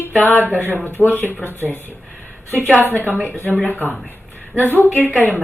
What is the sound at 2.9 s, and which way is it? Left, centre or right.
Speech, left.